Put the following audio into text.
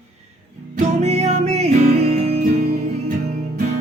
তুমি আমি।